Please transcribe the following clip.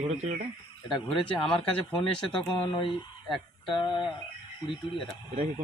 ঘটেছিল এটা? এটা ঘুরেছে, আমার কাছে ফোন এসে তখন ওই 1টা 20 টুড়ি এরকম। এটা কি?